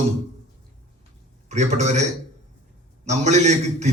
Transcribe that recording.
പ്രിയപ്പെട്ടവരെ, നമ്മളിലേക്ക്.